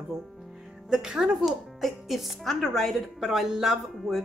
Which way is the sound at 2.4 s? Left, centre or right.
Centre.